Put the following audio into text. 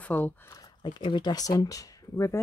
Full, like iridescent ribbon.